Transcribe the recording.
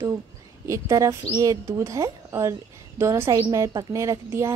तो एक तरफ ये दूध है और दोनों साइड में पकने रख दिया है।